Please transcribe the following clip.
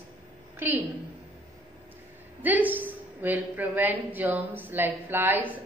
clean. This will prevent germs like flies